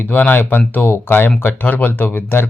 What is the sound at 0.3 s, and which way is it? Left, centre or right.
Speech, left.